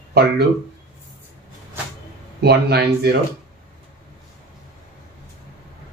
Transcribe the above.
பல்லு 190.